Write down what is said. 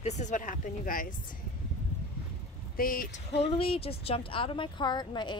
This is what happened, you guys. They totally just jumped out of my cart, my